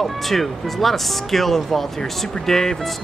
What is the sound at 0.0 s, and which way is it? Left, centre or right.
Speech, centre.